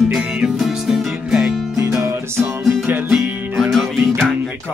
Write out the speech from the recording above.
Det er fuldstændig rigtigt, og det er sådan vi kan lide det. Og når vi engang er